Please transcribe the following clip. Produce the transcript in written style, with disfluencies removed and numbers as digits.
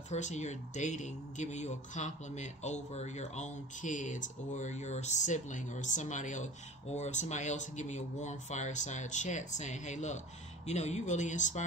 Person you're dating giving you a compliment over your own kids or your sibling or somebody else giving you a warm fireside chat saying, hey, look, you know, you really inspire.